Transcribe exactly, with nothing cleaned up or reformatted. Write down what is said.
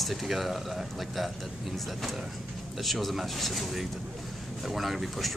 Stick together like that. That means that uh, that shows a message to the league that, that we're not going to be pushed.